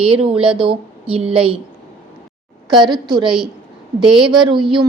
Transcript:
வேறு உளதோ? இல்லை. கருத்துரை: தேவர் உய்யும்.